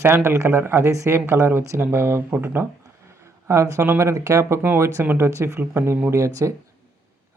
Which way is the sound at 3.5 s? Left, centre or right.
Right.